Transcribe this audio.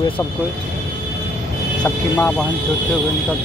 सबको सबकी माँ बहन छोड़ते हुए निकल।